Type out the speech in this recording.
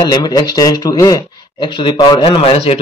Limit x tends to a x to the power n minus a।